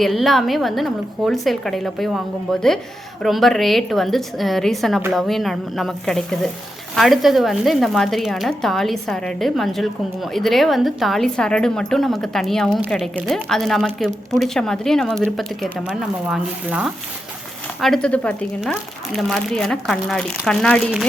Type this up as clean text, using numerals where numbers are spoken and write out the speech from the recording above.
எல்லாமே வந்து நம்மளுக்கு ஹோல்சேல் கடையில் போய் வாங்கும்போது ரொம்ப ரேட் வந்து ரீசனபிளாகவே நமக்கு கிடைக்குது. அடுத்தது வந்து இந்த மாதிரியான தாலி சரடு, மஞ்சள் குங்குமம். இதிலே வந்து தாலி சரடு மட்டும் நமக்கு தனியாகவும் கிடைக்குது. அது நமக்கு பிடிச்ச மாதிரி நம்ம விருப்பத்துக்கு ஏற்ற மாதிரி நம்ம வாங்கிக்கலாம். அடுத்தது பார்த்திங்கன்னா இந்த மாதிரியான கண்ணாடியுமே.